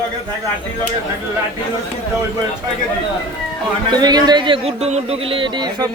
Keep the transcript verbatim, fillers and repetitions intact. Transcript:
তুমি কিন্তু এই যে গুড্ডু মুড্ডু গেলি এটি সব।